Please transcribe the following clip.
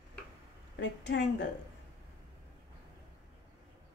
Rectangle.